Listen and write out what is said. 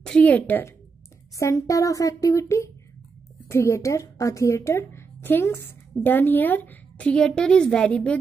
Theatre, center of activity, theatre, a theatre. Things done here. Theatre is very big.